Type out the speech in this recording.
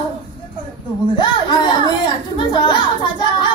너 오늘. 아, 왜? 좀 놀자. 자자.